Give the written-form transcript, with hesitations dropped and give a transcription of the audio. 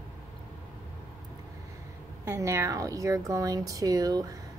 And now you're going to